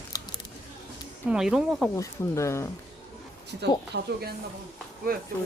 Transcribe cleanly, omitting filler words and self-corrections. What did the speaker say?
나 이런 거 사고 싶은데. 진짜 어? 가져오긴 했나 봐. 왜?